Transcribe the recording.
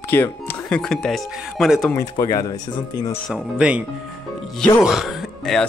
Porque acontece. Mano, eu tô muito empolgado, velho. Vocês não têm noção. Bem, yo! É.